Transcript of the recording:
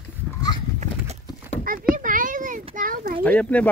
अपने बारे में बताओ भाई। भाई अपने।